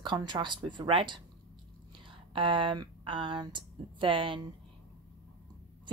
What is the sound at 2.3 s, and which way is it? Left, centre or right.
Speech, right.